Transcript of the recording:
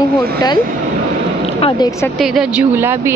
Hotel. और देख सकते हैं इधर झूला भी।